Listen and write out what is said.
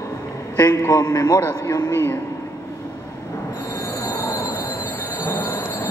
En conmemoración mía.